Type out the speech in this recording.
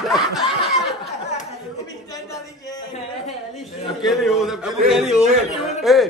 O bicho tá ligeiro. É porque ele usa, é porque ele usa. Ei.